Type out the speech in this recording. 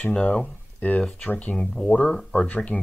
You know if drinking water or drinking